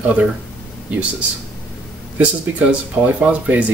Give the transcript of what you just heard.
Other uses. This is because polyphosphazene